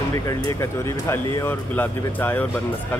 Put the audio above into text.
भी कर लिए, कचौरी भी खा लिए और गुलाब जी पे चाय और बन मस्का।